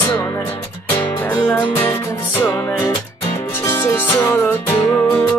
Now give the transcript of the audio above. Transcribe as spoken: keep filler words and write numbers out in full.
Nella mia canzone ci sei solo tu.